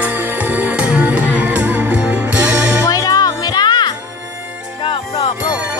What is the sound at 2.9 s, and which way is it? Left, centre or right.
Music, left.